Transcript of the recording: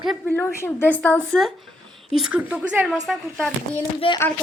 Akrep Lotion destansı 149 elmastan kurtardı diyelim ve.